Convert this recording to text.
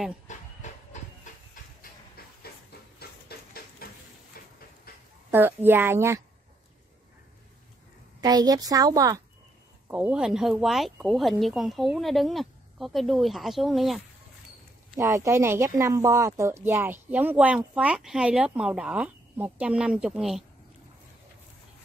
Tựa dài nha. Cây ghép 6 bo. Củ hình hơi quái, củ hình như con thú nó đứng nè, có cái đuôi thả xuống nữa nha. Rồi cây này ghép 5 bo, tựa dài, giống Quang Phát, hai lớp màu đỏ, 150.000.